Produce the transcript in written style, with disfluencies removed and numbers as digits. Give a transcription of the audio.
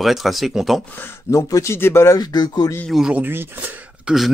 Être assez content. Donc petit déballage de colis aujourd'hui que je